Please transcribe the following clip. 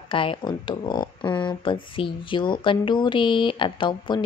Pakai untuk peusijuek kenduri ataupun.